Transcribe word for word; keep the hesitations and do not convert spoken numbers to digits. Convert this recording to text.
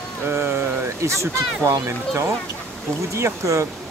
Euh, et ceux qui croient en même temps, pour vous dire que